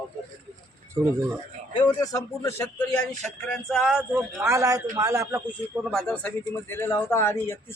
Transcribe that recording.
हे होते संपूर्ण शेतकरी आणि शेतकऱ्यांचा जो माल आहे तो माल आपला कृषी उत्पन्न बाजार समितीमध्ये दिलेला होता आणि 31.